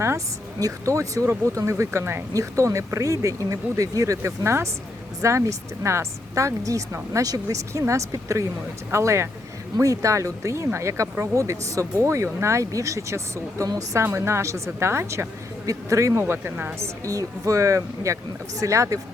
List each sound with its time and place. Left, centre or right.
0.6 s speech: right
2.3 s speech: right
9.7 s speech: right
15.6 s speech: right
16.8 s speech: right